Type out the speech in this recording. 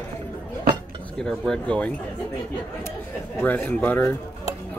Let's get our bread going. Bread and butter.